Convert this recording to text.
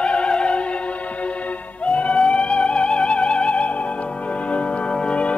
(no speech)